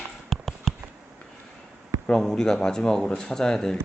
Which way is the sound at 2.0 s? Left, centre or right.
Centre.